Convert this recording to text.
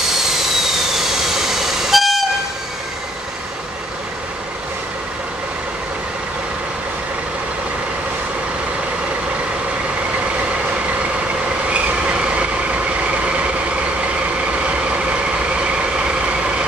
(no speech)